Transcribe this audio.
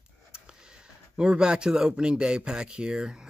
We're back to the opening day pack here.